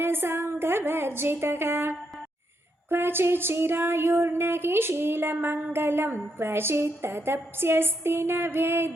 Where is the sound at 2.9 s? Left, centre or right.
Right.